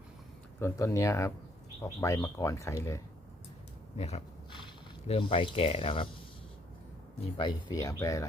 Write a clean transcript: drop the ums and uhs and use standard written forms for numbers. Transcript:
ส่วนต้นนี้ครับ ออกใบมาก่อนใครเลย เนี่ยครับ เริ่มใบแก่แล้วครับ มีใบเสียใบอะไร